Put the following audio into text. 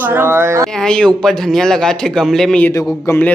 हैं ये ऊपर धनिया लगाए थे गमले में, ये देखो गमले।